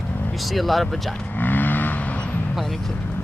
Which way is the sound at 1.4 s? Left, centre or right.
Left.